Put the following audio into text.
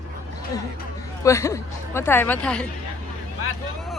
มาถ่ายมาถ่าย มาทุก